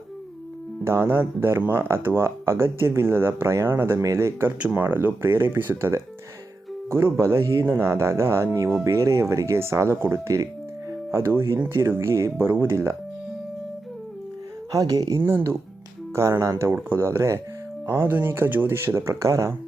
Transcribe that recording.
ದಾನ ಧರ್ಮ ಅಥವಾ ಅಗತ್ಯವಿಲ್ಲದ ಪ್ರಯಾಣದ ಮೇಲೆ ಖರ್ಚು ಮಾಡಲು ಪ್ರೇರೇಪಿಸುತ್ತದೆ. ಗುರು ಬಲಹೀನನಾದಾಗ ನೀವು ಬೇರೆಯವರಿಗೆ ಸಾಲ ಕೊಡುತ್ತೀರಿ, ಅದು ಹಿಂತಿರುಗಿ ಬರುವುದಿಲ್ಲ. ಹಾಗೆ ಇನ್ನೊಂದು ಕಾರಣ ಅಂತ ಹುಡ್ಕೋದಾದರೆ, ಆಧುನಿಕ ಜ್ಯೋತಿಷ್ಯದ ಪ್ರಕಾರ.